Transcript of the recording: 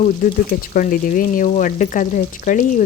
ಉದ್ದುದ್ದಕ್ಕೆ ಹೆಚ್ಕೊಂಡಿದ್ದೀವಿ. ನೀವು ಅಡ್ಡಕ್ಕಾದರೂ ಹೆಚ್ಕೊಳ್ಳಿ.